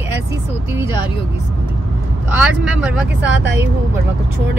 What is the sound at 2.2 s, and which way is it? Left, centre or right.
Speech, centre.